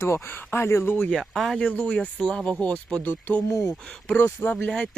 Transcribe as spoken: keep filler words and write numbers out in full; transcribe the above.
Алілуя, алілуя, слава Господу! Тому прославляйте.